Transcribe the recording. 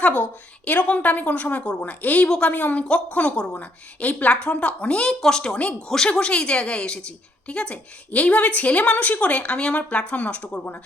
দেখাবো, এরকমটা আমি কোনো সময় করব না। এই বোকামি আমি কখনো করব না। এই প্ল্যাটফর্মটা অনেক কষ্টে, অনেক ঘষে ঘষে এই জায়গায় এসেছি, ঠিক আছে? এইভাবে ছেলে মানুষই করে আমি আমার প্ল্যাটফর্ম নষ্ট করব না।